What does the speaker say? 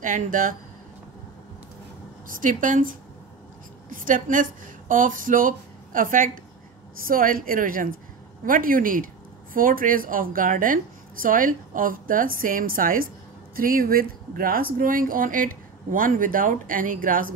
And the steepness of slope affect soil erosions. What you need: 4 trays of garden soil of the same size, 3 with grass growing on it, 1 without any grass.